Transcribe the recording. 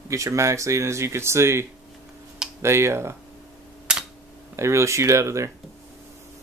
Get your Magseed, and as you can see, they really shoot out of there.